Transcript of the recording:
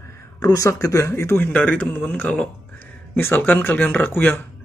rusak gitu ya. Itu hindari teman-teman kalau misalkan kalian ragu ya.